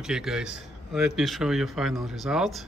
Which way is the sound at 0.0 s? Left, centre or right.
Centre.